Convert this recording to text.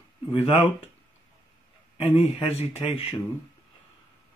Without any hesitation.